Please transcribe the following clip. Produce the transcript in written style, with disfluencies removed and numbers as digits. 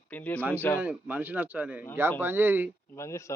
పెళ్లి చేసుకుని మనిషి నచ్చాలి. గ్యాప్ పని చేయదు. బంద్ చేస్తావా?